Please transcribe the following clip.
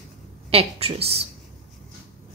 Actress.